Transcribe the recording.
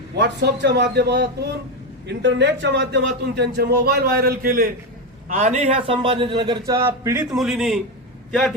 व्हॉट्सअपच्या माध्यमातून, इंटरनेटच्या माध्यमातून त्यांचे मोबाईल व्हायरल केले आणि ह्या संभाजीनगरच्या पीडित मुलींनी त्या.